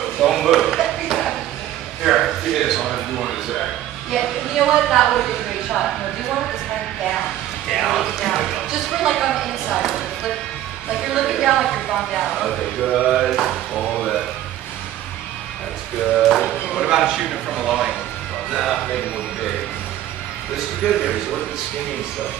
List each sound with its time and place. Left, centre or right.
0.2 s chop: centre
2.0 s a sound: centre
5.7 s speech: centre
7.7 s a woman's voice: centre
13.7 s music: centre
16.2 s a sound: centre
16.6 s a woman's voice: centre
20.8 s a woman's voice: centre